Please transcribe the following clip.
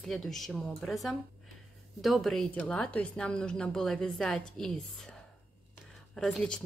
Следующим образом. Добрые дела, то есть нам нужно было вязать из различных.